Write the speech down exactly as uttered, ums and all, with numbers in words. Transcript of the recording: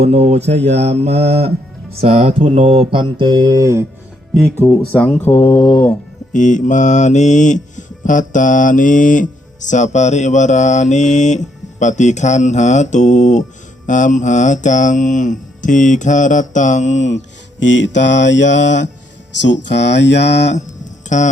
โณชยามะ สาธุโน ภันเต ภิกขุสังโฆ อิมานิ ภัตตานิ สะปะริวารานิ ปะฏิคคัณหาตุ อัมหากัง ทีฆะรัตตัง หิตายะ สุขายะ ข้า